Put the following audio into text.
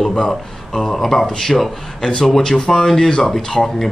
About the show. And so what you'll find is I'll be talking